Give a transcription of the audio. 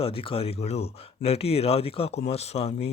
ಅಧಿಕಾರಿಗಳು ನಟಿ ರಾಧಿಕಾ ಕುಮಾರಸ್ವಾಮಿ.